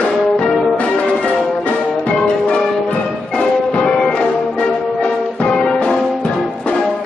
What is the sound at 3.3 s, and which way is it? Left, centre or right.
Music, centre.